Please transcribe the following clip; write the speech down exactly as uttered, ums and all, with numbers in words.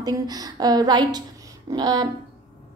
Uh, right. Uh,